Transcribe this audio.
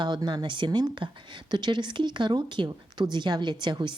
Одна насінинка, то через кілька років тут з'являться густі.